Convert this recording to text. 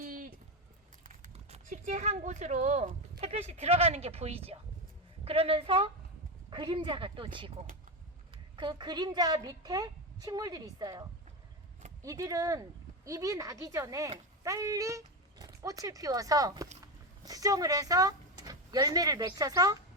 이 식재한 곳으로 햇볕이 들어가는 게 보이죠? 그러면서 그림자가 또 지고 그 그림자 밑에 식물들이 있어요. 이들은 잎이 나기 전에 빨리 꽃을 피워서 수정을 해서 열매를 맺혀서.